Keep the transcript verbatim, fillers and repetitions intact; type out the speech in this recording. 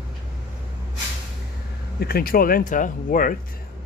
The control enter worked.